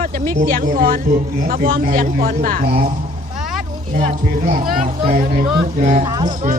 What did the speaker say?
จะมิกเสียงก่อน มาวอร์มเสียงก่อนบ่า งามพิราชบาดใจในทุกยามทุกเว